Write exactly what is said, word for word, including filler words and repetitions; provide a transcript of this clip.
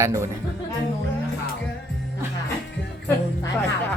ด้านนู้นนะ ด้านนู้น ข่าว สายข่าว